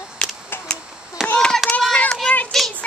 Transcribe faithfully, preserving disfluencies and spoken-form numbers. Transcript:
It's not working.